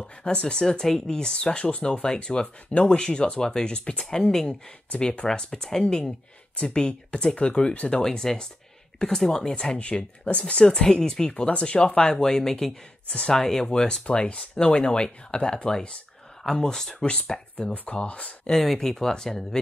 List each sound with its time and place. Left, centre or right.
0.2 s speech: left
0.6 s speech: centre
2.4 s speech: left
2.9 s speech: left
4.9 s speech: left
8.0 s speech: centre
9.6 s speech: left
10.3 s speech: left
10.6 s speech: centre; by 14.9 s left
14.9 s speech: left
17.0 s speech: left
18.5 s speech: centre